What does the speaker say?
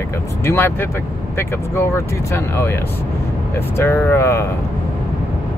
Pickups. Do my pickups go over 210? Oh yes. If they're